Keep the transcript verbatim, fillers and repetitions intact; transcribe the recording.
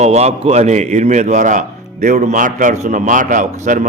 వాక్కు అని యిర్మీయా ద్వారా దేవుడు మాట్లాడుతున్న మాట ఒకసారి.